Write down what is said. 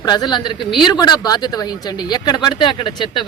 ప్రజలందరికీ మీరు కూడా బాధ్యత వహించండి. ఎక్కడ పడితే అక్కడ చెత్త.